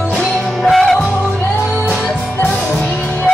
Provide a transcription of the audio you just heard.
We notice that we